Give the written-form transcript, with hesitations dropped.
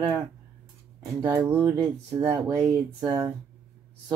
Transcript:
And dilute it so that way it's